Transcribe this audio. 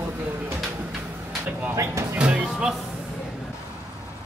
はい、お願いします。